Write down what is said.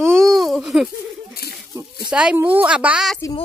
Sai mu, aba, si mu.